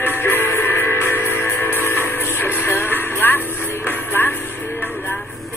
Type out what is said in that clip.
She's a flashy, flashy, lassie.